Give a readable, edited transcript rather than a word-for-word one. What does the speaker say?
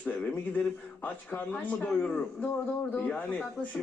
Eve mi giderim? Aç karnımı mı doyururum? Doğru. Yani Çok haklısınız.